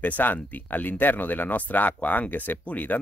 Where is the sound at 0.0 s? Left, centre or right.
Left.